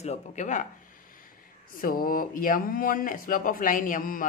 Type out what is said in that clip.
Slope, ஓகேவா? So m1, slope of line M.